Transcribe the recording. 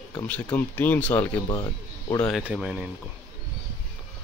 कम से कम 3 साल के बाद उड़ाए थे मैंने इनको।